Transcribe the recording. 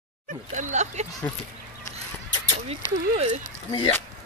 Dann lach ich. Oh, wie cool. Komm her.